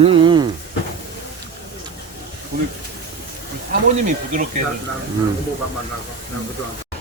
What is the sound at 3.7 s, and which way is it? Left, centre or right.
Speech, right.